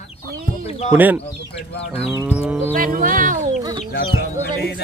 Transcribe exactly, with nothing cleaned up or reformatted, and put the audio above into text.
ผู้นี้ อืม เป็นว่าว เป็น